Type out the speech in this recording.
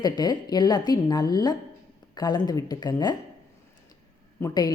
சேர்த்துட்டு எல்லாத்தையும் நல்லா கலந்து விட்டுக்கங்க. முட்டையில்.